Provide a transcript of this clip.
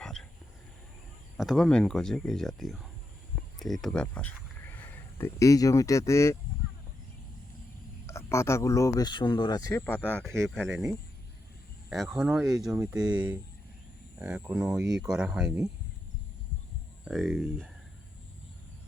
অথবা মেনকোজেব এই জাতীয়। এই তো ব্যাপার। তো এই জমিটাতে পাতাগুলো বেশ সুন্দর আছে, পাতা খেয়ে ফেলেনি। এখনও এই জমিতে কোনো করা হয়নি, এই।